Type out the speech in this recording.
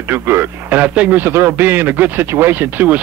Do good. And I think Mr. Thurl being in a good situation, too, is